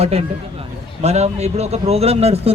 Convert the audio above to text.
Important. మనం ఇప్పుడు ఒక ప్రోగ్రామ్ నడుస్తుంది.